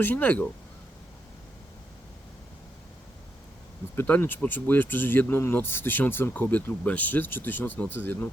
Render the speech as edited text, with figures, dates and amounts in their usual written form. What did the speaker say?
Innego. Więc pytanie, czy potrzebujesz przeżyć jedną noc z 1000 kobiet lub mężczyzn, czy 1000 nocy z jedną